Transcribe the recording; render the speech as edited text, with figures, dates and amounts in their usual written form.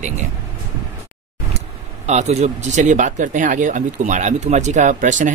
देंगे। तो जो जी चलिए बात करते हैं आगे अमित कुमार जी का प्रश्न।